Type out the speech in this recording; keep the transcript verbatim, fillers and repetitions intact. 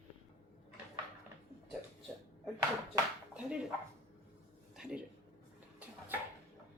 자, 자, 자, 자, 다리를, 다리를, 자, 자.